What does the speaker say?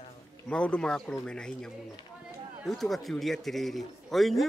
Maũndũ magakorwo mena hinya mũno. Rĩu tũgakiũria atĩrĩrĩ, o inyuĩ.